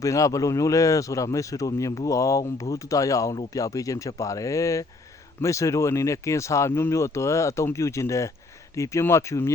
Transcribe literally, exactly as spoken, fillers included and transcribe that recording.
ပင်ကဘယ်လိုမျိုးလဲဆိုတာမိတ်ဆွေတို့မြင်ဘူးအောင်ဘ ဟုတုတရအောင်လို့ပြပေးခြင်းဖြစ်ပါတယ်။မိတ်ဆွေတို့အနေနဲ့ကင်ဆာအမျိုးမျိုးအတွက်အသုံးပြုခြင်းတဲ့ဒီပြင်းမဖြူမြ